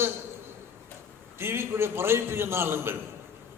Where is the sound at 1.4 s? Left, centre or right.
Right.